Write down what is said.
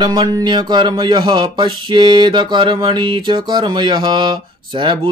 कर्मण्यकर्म यः पश्येद कर्मणि च कर्म यः स।